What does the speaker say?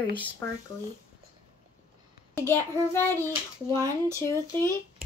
Very sparkly. To get her ready, 1, 2, 3.